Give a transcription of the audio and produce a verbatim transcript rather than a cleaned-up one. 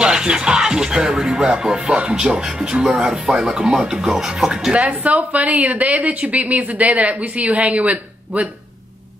You a parody rapper, a fucking joke. Did you learn how to fight like a month ago? Fuck a dick. That's so funny. The day that you beat me is the day that we see you hanging with with.